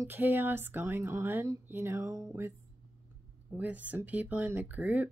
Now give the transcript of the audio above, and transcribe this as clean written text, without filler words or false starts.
Chaos going on, you know, with some people in the group.